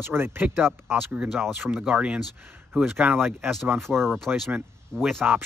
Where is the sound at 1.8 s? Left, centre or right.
Centre.